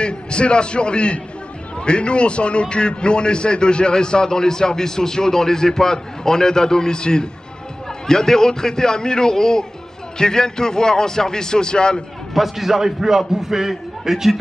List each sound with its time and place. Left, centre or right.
0.0 s a man's voice: left
12.4 s a man's voice: centre